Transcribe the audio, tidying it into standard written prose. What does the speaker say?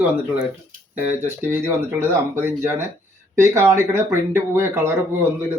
വന്നിട്ടുള്ളത്. ചെസ്റ്റ് വീതി വന്നിട്ടുള്ളത് 50 ഇഞ്ചാണ്. ഇപ്പം ഈ കാണിക്കണ പ്രിന്റ് പോവുക, കളറ് പോവുക ഒന്നുമില്ല.